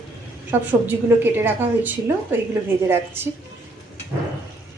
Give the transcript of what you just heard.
সব সবজিগুলো কেটে রাখা হয়েছিল, তো এইগুলো ভেজে রাখছি।